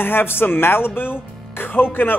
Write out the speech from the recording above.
I have some Malibu coconut